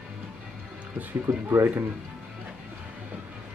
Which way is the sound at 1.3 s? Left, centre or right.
Right.